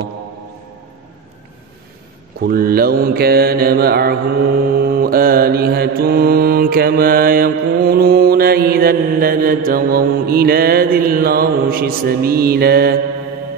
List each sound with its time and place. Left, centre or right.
2.4 s mantra: right